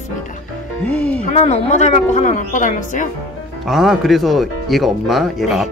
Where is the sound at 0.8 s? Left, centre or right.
Centre.